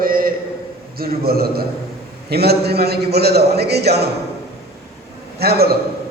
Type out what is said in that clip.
দুর্বলতা। হিমাদ্রি মানে কি বলে দাও, অনেকেই জানো। হ্যাঁ বলো।